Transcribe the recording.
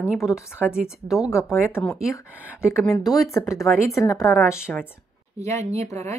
Они будут всходить долго, поэтому их рекомендуется предварительно проращивать. Я не проращиваю.